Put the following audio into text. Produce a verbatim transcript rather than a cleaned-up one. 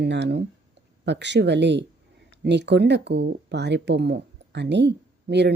ఉన్నాను, పక్షివలె నీ కొండకు పారిపొమ్ము అని మీరు.